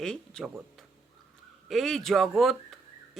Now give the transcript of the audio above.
এই জগৎ। এই জগৎ।